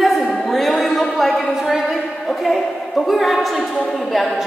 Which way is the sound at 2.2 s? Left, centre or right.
Centre.